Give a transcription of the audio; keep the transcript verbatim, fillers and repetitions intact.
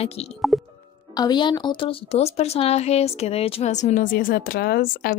Aquí. Habían otros dos personajes que de hecho hace unos días atrás.